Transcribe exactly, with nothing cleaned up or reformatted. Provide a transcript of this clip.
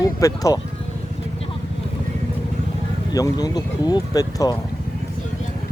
구배터, 영종도 구배터.